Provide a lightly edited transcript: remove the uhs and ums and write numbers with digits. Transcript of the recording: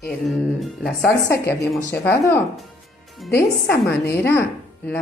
La salsa que habíamos llevado. De esa manera la